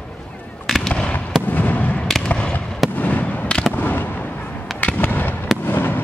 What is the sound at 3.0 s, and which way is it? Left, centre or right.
Fireworks, left.